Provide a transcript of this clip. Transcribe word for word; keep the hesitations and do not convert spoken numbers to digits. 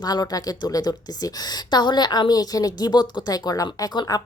ভালোটাকে তুলে ধরতেছি। তাহলে আমি এখানে গীবত কোথায় করলাম? এখন।